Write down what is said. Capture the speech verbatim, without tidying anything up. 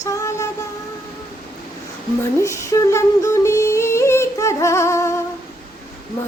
చాలదా మనుష్యులందు నీ కదా.